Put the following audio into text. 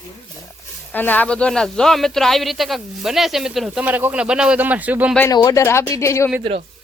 અને આ બધો ના જો મિત્રો, આવી રીતે કાંઈક બને છે મિત્રો. તમારે કોકને બનાવવું હોય, તમારે શુભમભાઈને ઓર્ડર આપી દેજો મિત્રો.